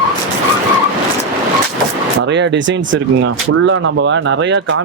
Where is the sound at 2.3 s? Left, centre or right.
Right.